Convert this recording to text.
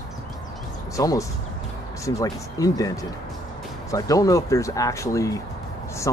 It's almost, it seems like it's indented. So I don't know if there's actually some.